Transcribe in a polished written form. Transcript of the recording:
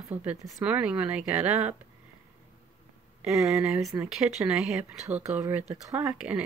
But this morning when I got up and I was in the kitchen, I happened to look over at the clock and